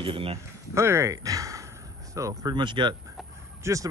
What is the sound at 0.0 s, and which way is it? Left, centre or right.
Speech, centre.